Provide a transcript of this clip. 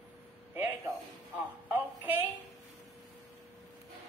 There you go. Oh, okay.